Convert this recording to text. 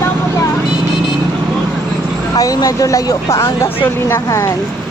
Ay, medyo layo pa ang gasolinahan.